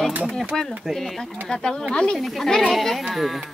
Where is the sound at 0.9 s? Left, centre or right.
Centre.